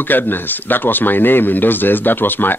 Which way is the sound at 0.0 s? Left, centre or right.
Left.